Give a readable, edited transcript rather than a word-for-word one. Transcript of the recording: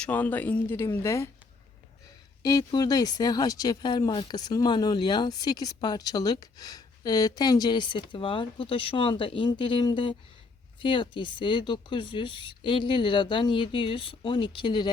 Şu anda indirimde. Evet, burada ise Hcefel markasının Manolya 8 parçalık tencere seti var. Bu da şu anda indirimde. Fiyatı ise 950 liradan 712 lira.